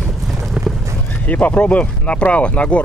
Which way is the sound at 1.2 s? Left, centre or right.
Left.